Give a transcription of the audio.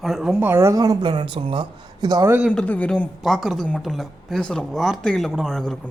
ரொம்ப அழகான பிளானட்னு சொல்லலாம். இது அழகுன்றது வெறும் பார்க்குறதுக்கு மட்டும் இல்லை, பேசுகிற வார்த்தைகளில் கூட அழகு இருக்கணும்.